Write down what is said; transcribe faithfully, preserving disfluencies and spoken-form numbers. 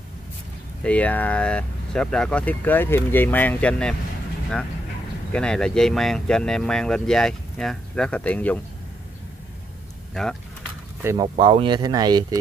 Thì à, shop đã có thiết kế thêm dây mang cho anh em. Đó. Cái này là dây mang cho anh em mang lên vai nha, rất là tiện dụng. Đó. Thì một bộ như thế này thì.